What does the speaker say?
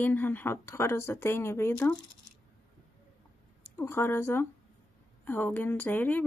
هنحط خرزة تاني بيضة وخرزة اهو جنزاري.